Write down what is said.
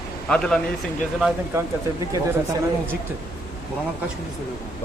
Hadi lan iyisin, gözün aydın kanka, tebrik ederim seni. Zaten ben olacaktı. Burhan abi kaç gündür söylüyor bana.